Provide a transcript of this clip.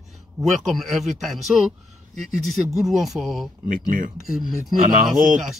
welcome every time. So it is a good one for Meek Mill. Meek Mill. And I hope